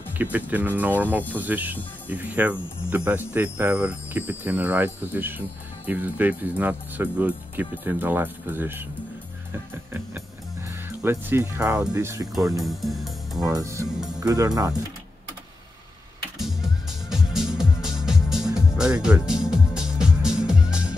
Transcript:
Keep it in a normal position. If you have the best tape ever, keep it in the right position. If the tape is not so good, keep it in the left position. Let's see how this recording was good or not. Very good.